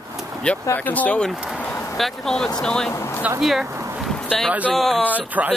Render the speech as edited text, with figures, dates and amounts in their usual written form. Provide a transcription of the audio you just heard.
Yep, back in Stoughton. Back at home, it's snowing. Not here. Thank God.